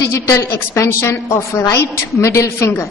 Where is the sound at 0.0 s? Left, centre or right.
Left.